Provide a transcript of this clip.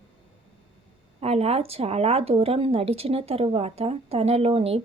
అలా చాలా దూరం నడిచిన తరువాత తనలోని.